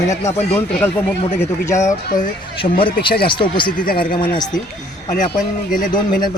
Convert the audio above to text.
महिन्यातनं आपण दोन प्रकल्प मोठमोठे घेतो की ज्या 100पेक्षा जास्त उपस्थिती त्या कार्यक्रमांना असतील आणि आपण गेले 2 महिन्यांपासून.